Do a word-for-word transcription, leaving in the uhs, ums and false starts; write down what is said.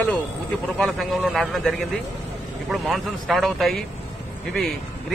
గుత్తి పురపాలక సంఘంలో నాటడం జరిగింది. ఇప్పుడు మాన్సూన్ స్టార్ట్ అవుతాయి. ఇవి.